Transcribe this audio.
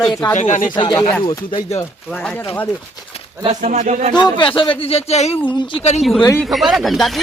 એકાદું ઓછું થઈ જાય યાર. ઓછું થઈ જાય. રવા દે, રવા દે. બસ સમાધાન. તું પૈસો વેચી છે, એવી ઊંચી કરીને ઘુમેડી ખબર હે ગંધાતી.